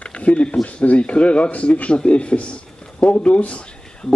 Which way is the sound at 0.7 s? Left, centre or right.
Left.